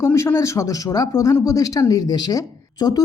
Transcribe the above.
কমিশনের সদস্যরা প্রধান উপদেষ্টার নির্দেশে।